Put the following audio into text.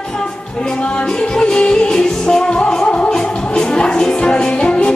Eu mami puișor.